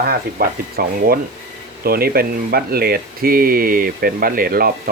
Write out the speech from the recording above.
50 วัตต์ 12 โวลต์ ตัวนี้เป็น brushless ที่เป็น brushless รอบ